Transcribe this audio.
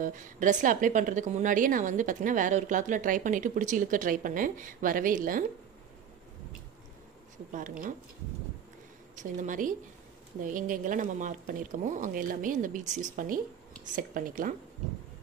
ட்ரெஸ்ஸில் அப்ளை பண்ணுறதுக்கு முன்னாடியே நான் வந்து பார்த்திங்கன்னா வேறு ஒரு கிளாத்தில் ட்ரை பண்ணிவிட்டு பிடிச்சி இழுக்க ட்ரை பண்ணேன், வரவே இல்லை. ஸோ பாருங்கள். ஸோ இந்த மாதிரி இந்த எங்கெங்கெல்லாம் நம்ம மார்க் பண்ணியிருக்கோமோ அங்கே எல்லாமே அந்த பீட்ஸ் யூஸ் பண்ணி செட் பண்ணிக்கலாம்.